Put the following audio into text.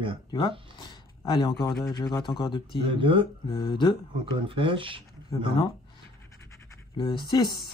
Bien. Tu vois? Allez, encore, je gratte encore deux petits. Le 2. Le 2. Encore une flèche. Ben non. Le 6.